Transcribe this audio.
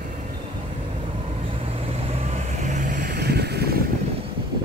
(no speech)